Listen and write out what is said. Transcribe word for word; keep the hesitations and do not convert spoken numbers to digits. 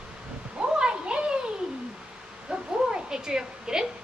Boy, yay! Good boy. Hey, Trio, get in.